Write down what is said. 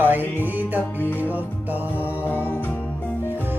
Kai niitä piilottaa.